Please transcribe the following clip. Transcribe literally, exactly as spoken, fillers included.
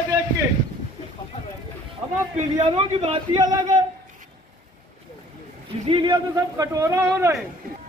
देख के। अब आप प्लेयरों की बात ही अलग है, इसीलिए तो सब कटोरा हो रहे।